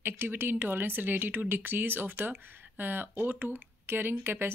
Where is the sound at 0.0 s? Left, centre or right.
Right.